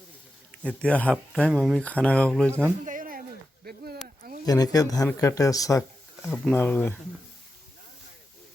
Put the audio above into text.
এতিয়া half time, আমি খানা খাবলৈ যাম। কেনেকৈ ধান কাটে চাওক আপোনালোকে।